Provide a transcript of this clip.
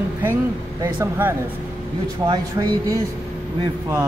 Pain, there's some hardness. You try trade this with.